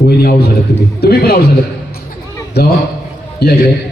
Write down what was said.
वहिनी आउट झाले तुम्ही, तुम्ही पण आउट झाले. जावा, या इकडे.